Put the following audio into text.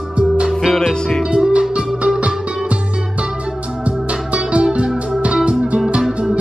Feel that shit.